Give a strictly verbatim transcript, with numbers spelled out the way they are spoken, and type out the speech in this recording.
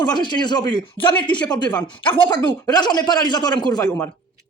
Kurwa, żeście nie zrobili. Zamietliście pod dywan. A chłopak był rażony paralizatorem, kurwa, i umarł.